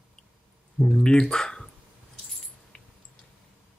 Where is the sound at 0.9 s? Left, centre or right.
Centre.